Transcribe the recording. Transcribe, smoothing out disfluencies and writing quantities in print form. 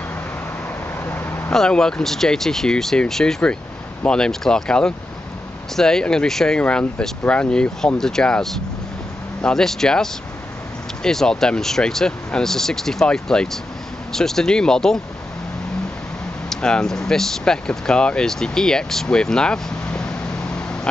Hello and welcome to JT Hughes here in Shrewsbury. My name's Clark Allen. Today I'm going to be showing you around this brand new Honda Jazz. Now this Jazz is our demonstrator and it's a 65 plate. So it's the new model, and this spec of car is the EX with nav.